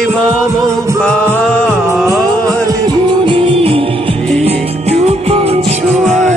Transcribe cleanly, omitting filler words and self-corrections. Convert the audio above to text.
মম ফাল্গুনি। একটুকু।